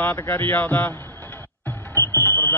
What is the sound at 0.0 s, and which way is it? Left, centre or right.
Speech, left.